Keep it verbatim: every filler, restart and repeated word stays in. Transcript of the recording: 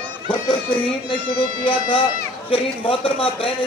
भुट्टो शहीद ने शुरू किया था, शहीद मोहतरमा।